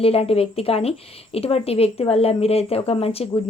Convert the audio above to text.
లాంటి వ్యక్తి కానీ ఇటువంటి వ్యక్తి వల్ల మీరైతే ఒక మంచి గుడ్.